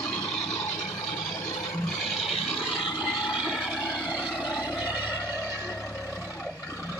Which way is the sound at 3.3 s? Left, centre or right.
Centre.